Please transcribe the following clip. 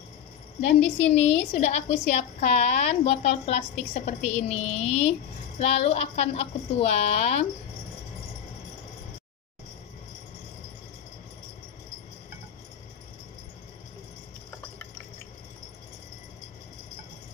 Dan di sini sudah aku siapkan botol plastik seperti ini. Lalu akan aku tuang.